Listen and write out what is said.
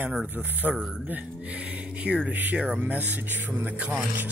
Tanner the Third, here to share a message from the conscious.